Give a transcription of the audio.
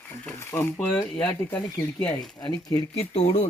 Pump या ठिकाणी खिडकी आहे आणि खिडकी तोडून.